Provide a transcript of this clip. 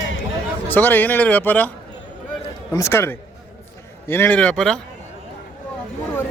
ಸೊಗರ, ಏನು ಹೇಳಿರಿ ವ್ಯಾಪಾರ? ನಮಸ್ಕಾರ ರೀ, ಏನು ಹೇಳಿರಿ ವ್ಯಾಪಾರ?